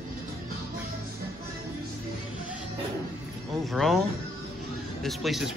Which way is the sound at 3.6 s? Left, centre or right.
Centre.